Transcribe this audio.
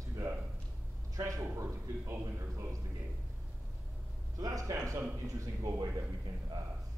To the transport protein could open or close the gate. So that's kind of some interesting cool way that we can